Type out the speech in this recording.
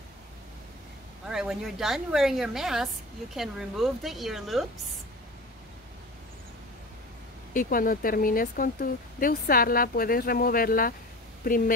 All right, when you're done wearing your mask, you can remove the ear loops. Y cuando termines de usarla, puedes removerla primero.